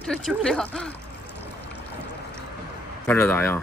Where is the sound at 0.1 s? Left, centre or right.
Centre.